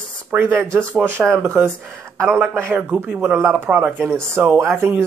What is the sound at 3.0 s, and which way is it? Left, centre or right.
Speech, centre.